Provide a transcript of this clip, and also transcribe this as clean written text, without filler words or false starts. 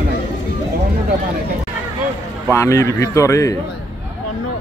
পানির ভিতরে।